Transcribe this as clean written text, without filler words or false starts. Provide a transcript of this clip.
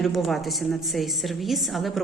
Любуватися на цей сервіс, але.